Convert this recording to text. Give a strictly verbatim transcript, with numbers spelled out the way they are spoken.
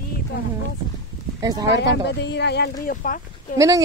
Uh-huh. Es a ver cuánto. En vez de ir allá al río Paz. Que... Miren.